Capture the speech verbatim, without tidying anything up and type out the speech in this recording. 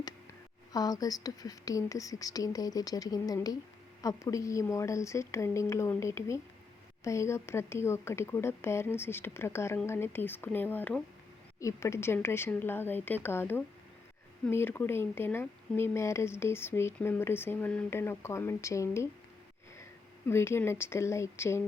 August fifteenth sixteenth అయితే జరిగిందండి. అప్పుడు ఈ మోడల్సే ట్రెండింగ్లో ఉండేటివి. పైగా ప్రతి ఒక్కటి కూడా పేరెంట్స్ ఇష్ట ప్రకారంగానే తీసుకునేవారు. ఇప్పటి జనరేషన్ లాగా అయితే కాదు. మీరు కూడా ఇంతేనా? మీ marriage day sweet memories ఏమైనా ఉంటే నాకు కామెంట్ చేయండి. వీడియో నచ్చితే లైక్ చేయండి.